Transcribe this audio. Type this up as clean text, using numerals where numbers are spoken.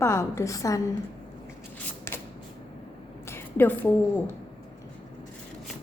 ปล่า The Sun The Fool.